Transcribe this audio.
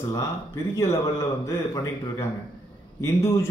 எல்லாம் பெரிய லெவலில் வந்து பண்ணிக்கிட்டு இருக்காங்க. இண்டிவிஜுவல்.